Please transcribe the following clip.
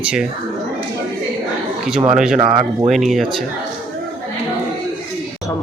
কিছু মানুষজন আখ বয়ে নিয়ে যাচ্ছে। সব।